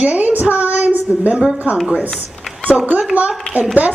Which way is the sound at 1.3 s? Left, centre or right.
Centre.